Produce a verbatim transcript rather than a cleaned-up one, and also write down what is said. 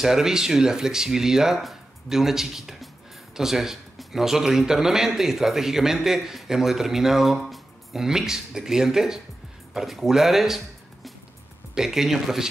Servicio y la flexibilidad de una chiquita. Entonces, nosotros internamente y estratégicamente hemos determinado un mix de clientes particulares, pequeños profesionales.